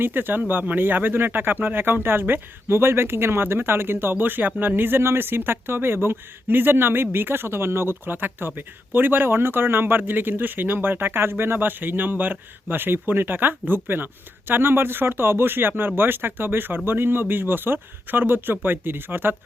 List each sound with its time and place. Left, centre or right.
0.0 s speech: right